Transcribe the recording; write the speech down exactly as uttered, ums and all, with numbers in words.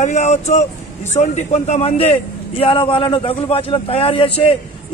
రవి కావచ్చు, ఇసొంటి కొంతమంది ఇవాళ వాళ్ళను దగులు బాజీలను తయారు చేసి.